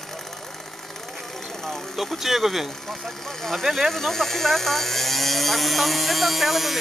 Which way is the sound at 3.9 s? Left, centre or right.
Centre.